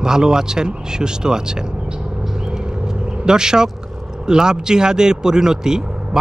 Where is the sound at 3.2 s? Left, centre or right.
Centre.